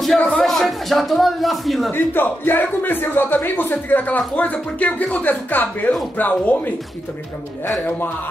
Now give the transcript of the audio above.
Já vai chegar, já tô lá na fila. Então, e aí eu comecei a usar também, você fica naquela coisa, porque o que acontece? O cabelo, pra homem e também pra mulher, é uma